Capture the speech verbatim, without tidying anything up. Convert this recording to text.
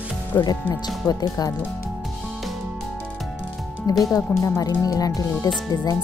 Product నచ్చకపోతే కాదు. ఇవే కాకుండా మరిన్ని ఇలాంటి లేటెస్ట్ డిజైన్స్.